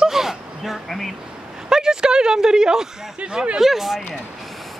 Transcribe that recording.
Yeah, I mean, I just got it on video. Did you really? Yes.